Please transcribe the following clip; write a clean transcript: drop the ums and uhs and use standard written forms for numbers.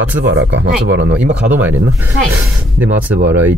松原か。松原の、今門前ねんな。はい。で、松原行っ